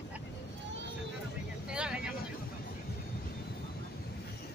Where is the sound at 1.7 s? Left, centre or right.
Centre.